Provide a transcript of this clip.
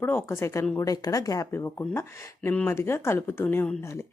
ఒక సెకండ్ కూడా ఇక్కడ గ్యాప్ ఇవ్వకుండా నెమ్మదిగా కలుపుతూనే ఉండాలి.